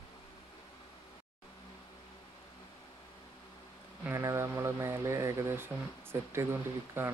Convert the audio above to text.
അങ്ങനെ നമ്മൾ മേലെ ഏകദേശം സെറ്റ് ചെയ്തുകൊണ്ടിരിക്കുകയാണ്.